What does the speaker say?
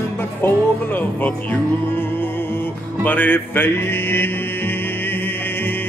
But for the love of you. But if they